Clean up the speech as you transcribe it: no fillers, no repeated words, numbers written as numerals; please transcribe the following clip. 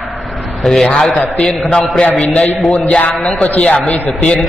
គេហៅថាទានក្នុងព្រះវិន័យ4យ៉ាងហ្នឹងក៏ជាអាមិសទាន។